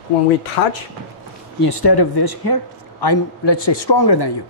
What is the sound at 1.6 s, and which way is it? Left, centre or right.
A man's voice, left.